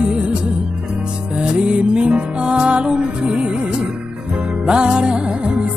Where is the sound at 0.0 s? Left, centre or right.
Right.